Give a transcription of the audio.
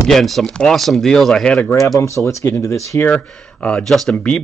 Again, some awesome deals. I had to grab them, so let's get into this here. Justin Bieber.